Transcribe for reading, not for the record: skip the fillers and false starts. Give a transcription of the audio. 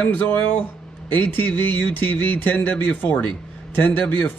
AMSOIL ATV UTV 10W40. 10W40.